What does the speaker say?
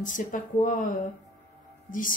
Ne sais pas quoi d'ici.